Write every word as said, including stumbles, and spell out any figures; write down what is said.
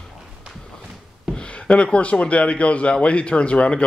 And of course, so when Daddy goes that way, he turns around and goes.